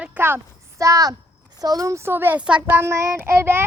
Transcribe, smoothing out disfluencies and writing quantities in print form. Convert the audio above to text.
Arkam, sağım, solum sobe, saklanmayan ebe.